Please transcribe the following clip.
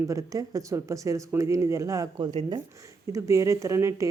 ಬರುತ್ತೆ, ಅದು ಸ್ವಲ್ಪ ಸೇರಿಸ್ಕೊಂಡಿದ್ದೀನಿ. ಇದೆಲ್ಲ ಹಾಕೋದ್ರಿಂದ ಇದು ಬೇರೆ ಥರನೇ.